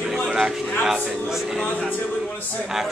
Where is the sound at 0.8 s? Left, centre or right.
Centre.